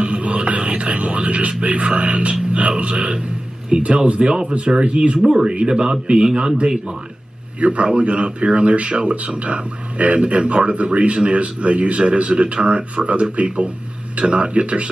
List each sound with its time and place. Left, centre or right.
0.0 s a sound: right
2.0 s speech: right
4.3 s a man's voice: right
4.8 s speech: right
5.3 s a man's voice: right
7.8 s speech: right